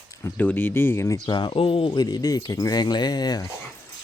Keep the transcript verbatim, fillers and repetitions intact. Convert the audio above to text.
ดูดีดีกันดีกว่า โอ้ยดีดีแข็งแรงแล้ว